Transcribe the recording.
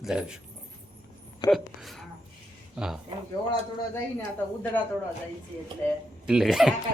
હા. એમ કે ઓળા તોડવા જાય ને, આ તો ઉધડા તોડવા જાય છે એટલે. એટલે.